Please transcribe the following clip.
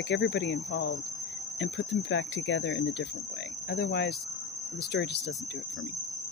Everybody involved and put them back together in a different way. Otherwise, the story just doesn't do it for me.